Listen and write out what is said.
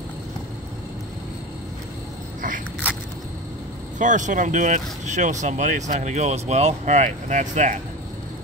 Of course, when I'm doing it to show somebody, it's not going to go as well. All right, and that's that.